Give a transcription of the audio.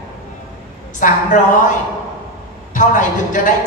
300เท่าไหร่ถึงจะได้